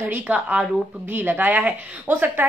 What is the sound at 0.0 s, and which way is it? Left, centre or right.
A woman's voice, right.